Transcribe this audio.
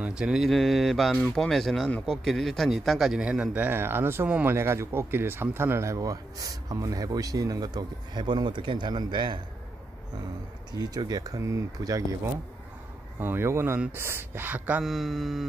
저는 일반 봄에서는 꽃길 1탄, 2탄까지는 했는데 아누스몸을 해가지고 꽃길 3탄을 한번 해보시는 것도, 해보는 것도 괜찮은데, 뒤쪽에 큰 부작이고, 요거는 약간.